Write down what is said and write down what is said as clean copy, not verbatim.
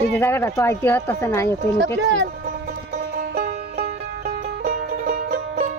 এই যে জায়গাটা তো আইতে হতেছে না, এত ট্যাক্সি।